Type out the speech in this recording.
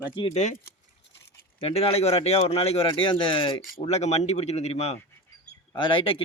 வச்சுக்கிட்டு 2 நாளைக்கு வராட்டியோ ஒரு நாளைக்கு வராட்டியோ அந்த உள்ளக்க மண்டி பிடிச்சிருக்கும் தெரியுமா, அதை லைட்டாக.